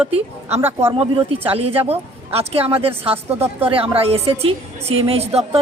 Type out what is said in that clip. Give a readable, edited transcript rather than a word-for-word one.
আমরা কর্মবিরতি চালিয়ে যাব। আজকে আমাদের স্বাস্থ্য দপ্তরে আমরা এসেছি, সিএমএইচ দপ্তর।